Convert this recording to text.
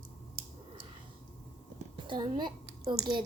그다음에 여기에.